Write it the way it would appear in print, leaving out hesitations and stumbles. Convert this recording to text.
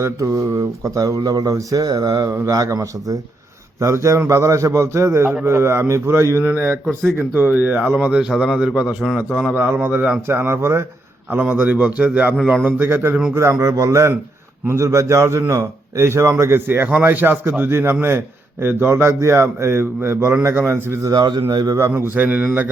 একটু কথা উল্টাপাল্টা হয়েছে, এরা রাগ আমার সাথে। তার চেয়ারম্যান বাজার এসে বলছে যে আমি পুরো ইউনিয়ন এক করছি, কিন্তু আলমাদের সাধারণদের কথা শোনে না। তখন আবার আলমাদের আনছে, আনার পরে আলমাদারি বলছে যে আপনি লন্ডন থেকে টেলিফোন করে আমরা বললেন মঞ্জুর ভাই যাওয়ার জন্য, এই হিসাবে আমরা গেছি। এখন আইসে আজকে দুদিন আপনি দল ডাক দিয়া বলেন না কেন এনসিপিতে যাওয়ার জন্য, এইভাবে আপনি গুছাই নিলেন না কেন?